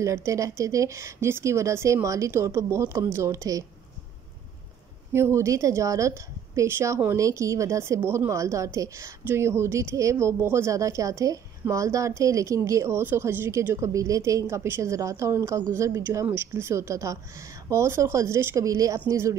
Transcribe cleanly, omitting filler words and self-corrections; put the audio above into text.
लड़ते रहते थे, जिसकी वजह से माली तौर पर बहुत कमज़ोर थे। यहूदी तजारत पेशा होने की वजह से बहुत मालदार थे। जो यहूदी थे वो बहुत ज़्यादा क्या थे, मालदार थे। लेकिन ये औस और खज़रज के जो कबीले थे इनका पेशा ज़राअत था और उनका गुज़र भी जो है मुश्किल से होता था। औस और खज़रज कबीले अपनी।